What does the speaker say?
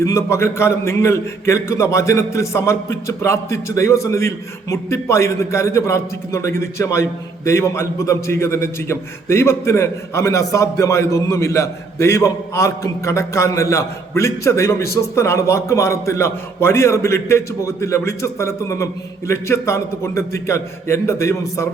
ഇന്ന് പകൽക്കാലം നിങ്ങൾ കേൾക്കുന്ന വചനത്തിൽ സമർപ്പിച്ച് പ്രാർത്ഥിച്ച് ദൈവസന്നിധിയിൽ മുട്ടിപ്പായിരുന്ന് കരഞ്ഞ് പ്രാർത്ഥിക്കുന്നുണ്ടെങ്കിൽ നിശ്ചയമായും ദൈവം അത്ഭുതം ചെയ്യുക തന്നെ ചെയ്യും. ദൈവത്തിന് അവൻ അസാധ്യമായതൊന്നുമില്ല. ദൈവം ആർക്കും കടക്കാരനല്ല. വിളിച്ച ദൈവം വിശ്വസ്തനാണ്, വാക്കുമാറത്തില്ല, വഴിയറമ്പിൽ ഇട്ടേച്ചു പോകത്തില്ല. വിളിച്ച സ്ഥലത്ത് നിന്നും ലക്ഷ്യസ്ഥാനത്ത് കൊണ്ടെത്തിക്കാൻ എന്റെ ദൈവം.